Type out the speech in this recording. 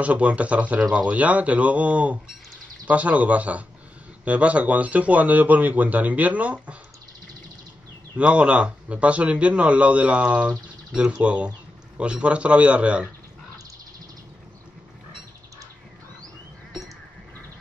No se puede empezar a hacer el vago ya, que luego pasa lo que pasa. Me pasa que cuando estoy jugando yo por mi cuenta en invierno, no hago nada. Me paso el invierno al lado del fuego. Como si fuera esto la vida real.